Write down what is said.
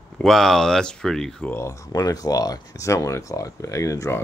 Wow, that's pretty cool. 1 o'clock. It's not 1 o'clock, but I'm gonna draw.